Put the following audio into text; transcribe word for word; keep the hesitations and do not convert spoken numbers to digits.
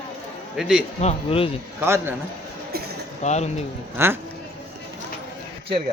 Reddy. Guruji. Car నాన్న. Car ఉంది. ఆ? ఇచ్చారుగా.